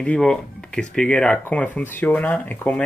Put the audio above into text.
Che spiegherà come funziona e come.